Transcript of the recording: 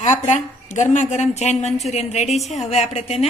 આપણા ગરમા ગરમ જૈન મંચુરિયન રેડી છે. હવે આપણે તેને